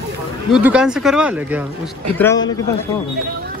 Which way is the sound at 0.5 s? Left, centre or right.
Centre.